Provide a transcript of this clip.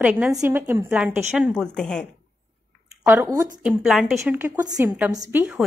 Pregnancy में implantation बोलते हैं और उस इम्प्लांटेशन के कुछ सिम्टम्स भी होते।